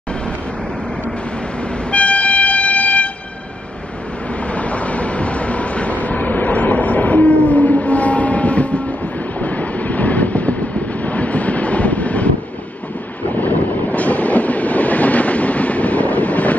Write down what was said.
(no speech)